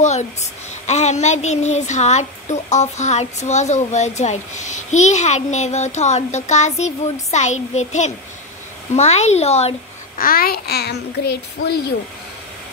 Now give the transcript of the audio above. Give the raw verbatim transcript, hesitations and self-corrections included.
Words. Ahmed in his heart of hearts was overjoyed. He had never thought the Qazi would side with him. My lord, I am grateful you.